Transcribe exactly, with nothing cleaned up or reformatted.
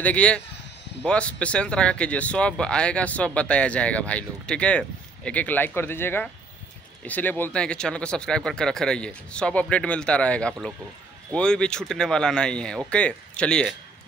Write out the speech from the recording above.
देखिए बस पेशेंस रखा कीजिए, सब आएगा, सब बताया जाएगा भाई लोग, ठीक है। एक एक लाइक कर दीजिएगा, इसीलिए बोलते हैं कि चैनल को सब्सक्राइब करके रखे रहिए, सब अपडेट मिलता रहेगा आप लोग को, कोई भी छूटने वाला नहीं है। ओके चलिए।